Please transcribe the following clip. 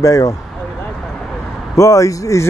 Bayo. Oh, he likes Well, he's.